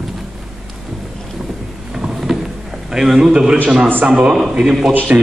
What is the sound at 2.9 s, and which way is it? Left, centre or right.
Speech, centre.